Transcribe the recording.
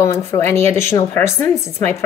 Going through any additional persons. It's my